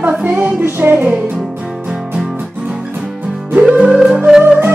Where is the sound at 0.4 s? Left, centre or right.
Right.